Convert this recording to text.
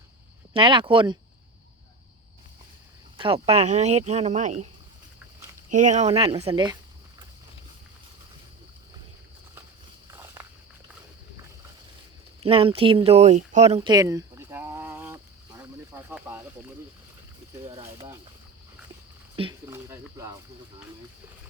ไหนล่ะคน เข้าป่าหาเฮ็ดหาหน่อไม้ เฮ็ดยังเอาอันนั่นมาสั่นเด้ นำทีมโดยพ่อน้องเทน สวัสดีครับมาแล้ววันนี้พาเข้าป่าแล้วผมไม่รู้จะเจออะไรบ้าง จะมีอะไรหรือเปล่าให้เราหาไหม